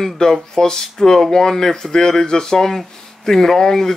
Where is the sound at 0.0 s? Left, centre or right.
Centre.